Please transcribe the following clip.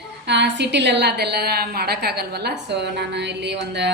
ಸಿಟಿಲೆಲ್ಲ ಅದೆಲ್ಲ ಮಾಡೋಕ್ಕಾಗಲ್ವಲ್ಲ. ಸೊ ನಾನು ಇಲ್ಲಿ ಒಂದು.